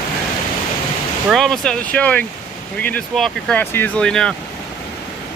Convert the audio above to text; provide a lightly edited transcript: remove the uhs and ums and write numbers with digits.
We're almost at the showing. We can just walk across easily now.